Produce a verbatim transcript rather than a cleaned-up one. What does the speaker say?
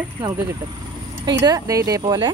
നമുക്ക് കിട്ടും. അപ്പോൾ ഇത് ദേ ഇതേപോലെ.